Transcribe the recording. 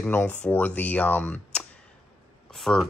Signal for the for